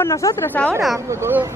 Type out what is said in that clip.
Nosotros ahora.